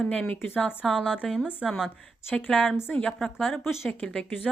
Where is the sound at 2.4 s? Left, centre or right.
Left.